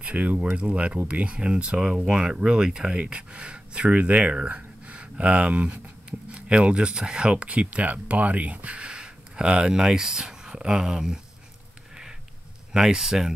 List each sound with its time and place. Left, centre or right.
0.0 s speech: right
12.7 s speech: centre